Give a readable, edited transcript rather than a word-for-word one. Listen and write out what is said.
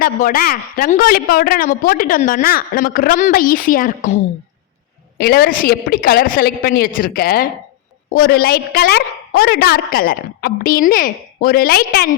போட ரங்கோலி பவுடரை நம்ம போட்டுட்டு வந்தோம்னா நமக்கு ரொம்ப ஈஸியாக இருக்கும். இளவரசி, எப்படி கலர் செலக்ட் பண்ணி வச்சிருக்க? ஒரு லைட் கலர், ஒரு டார்க் கலர் அப்படின்னு ஒரு லைட் அண்ட்